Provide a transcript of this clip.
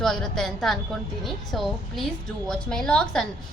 ಆಗಿರುತ್ತೆ ಅಂತ ಅನ್ಕೊತೀನಿ. So please do watch my vlogs and.